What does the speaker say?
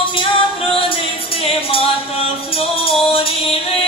Piatră nestemată, florile.